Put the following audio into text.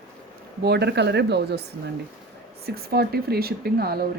Border కలరే blouse వస్తుందండి. 640, free shipping all over.